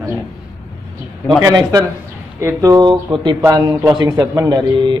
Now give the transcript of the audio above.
Oke, Nexter, itu kutipan closing statement dari